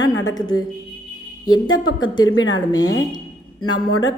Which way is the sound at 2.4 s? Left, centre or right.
Left.